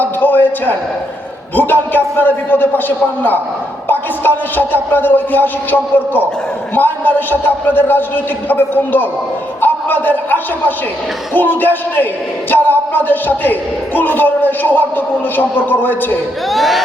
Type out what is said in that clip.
বাধ্য হয়েছেন। ভুটানকে আপনারা বিপদে পাশে পান না। পাকিস্তানের সাথে আপনাদের ঐতিহাসিক সম্পর্ক, মায়ানমারের সাথে আপনাদের রাজনৈতিকভাবে কোন্দল, আপনাদের আশেপাশে কোনো দেশ নেই যারা আপনাদের সাথে কোনো ধরনের সৌহার্দ্যপূর্ণ সম্পর্ক রয়েছে।